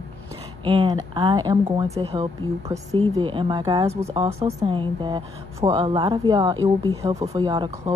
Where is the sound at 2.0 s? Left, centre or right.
Right.